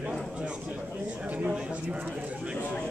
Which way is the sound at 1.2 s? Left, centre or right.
Right.